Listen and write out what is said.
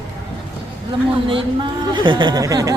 ละมุนลิ้นมาก